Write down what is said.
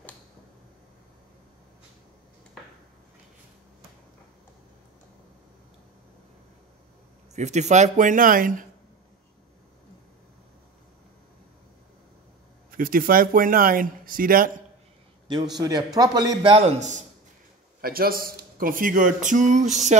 55.9. 55.9, see that? So they're properly balanced. I just configured two cells.